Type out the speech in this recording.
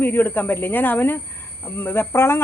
Video എടുക്കാൻ പറ്റില്ല. ഞാൻ അവന് വെപ്രാളം.